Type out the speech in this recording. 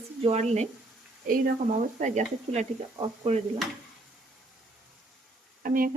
জল নেই। এই রকম অবস্থায় গ্যাসের চুলাটিকে অফ করে দিলাম। আমি এখানে।